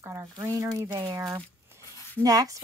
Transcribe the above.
Got our greenery there. Next,